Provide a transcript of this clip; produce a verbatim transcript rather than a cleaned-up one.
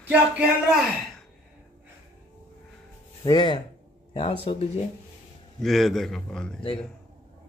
क्या कैमरा है, देखिए यहाँ शो कीजिए। ये देखो। देखो।